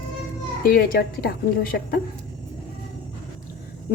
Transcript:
तीळ याच्यावरती टाकून घेऊ शकता.